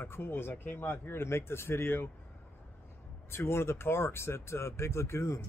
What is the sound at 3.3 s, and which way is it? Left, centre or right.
Speech, left.